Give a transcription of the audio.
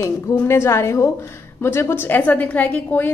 घूमने जा रहे हो। मुझे कुछ ऐसा दिख रहा है कि कोई।